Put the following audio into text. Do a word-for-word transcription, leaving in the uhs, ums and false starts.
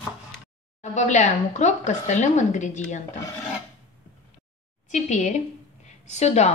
Добавляем укроп к остальным ингредиентам. Теперь сюда